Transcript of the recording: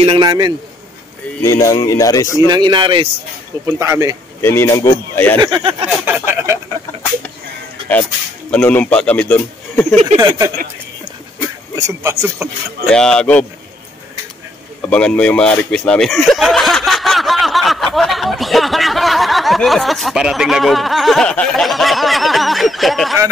Ninang namin. Ninang Ynares. Ninang Ynares. Pupunta kami. Kay Ninang Gob. Ayan. At manunumpa kami doon. Sumpa-sumpa. Kaya Gob, abangan mo yung mga request namin. Parating na, Gob.